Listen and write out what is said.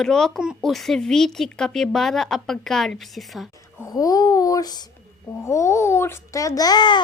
Роком у світі Капібара Апокаліпсиса. Гусь, гусь, ти де?